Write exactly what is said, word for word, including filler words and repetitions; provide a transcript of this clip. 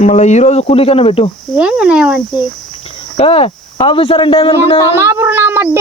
మళ్ళీ ఈ రోజు కూలీ కన్నా పెట్టు. ఏంది నే మంచి? ఏ ఆఫీసర్ అంటే ఏమనుకున్నావు? తమాపురు నా మడ్డే.